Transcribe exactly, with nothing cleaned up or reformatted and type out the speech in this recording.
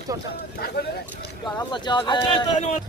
قال الله جابه.